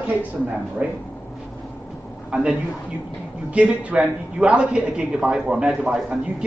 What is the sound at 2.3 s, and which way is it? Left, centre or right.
A man's voice, centre.